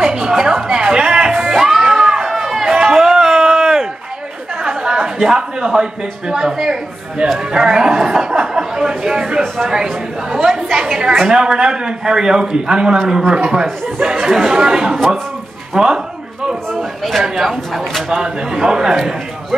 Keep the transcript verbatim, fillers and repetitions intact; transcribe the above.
With me, get up now. Yes! Yes! Whoa! Okay, we're just gonna have a laugh. You have to do the high pitch bit though. You want lyrics? Yeah. Alright. Alright. One second, alright? We're now we're now doing karaoke. Anyone have any requests? What's what? Maybe I don't have it. Okay.